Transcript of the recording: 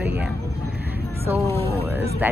रही है। So.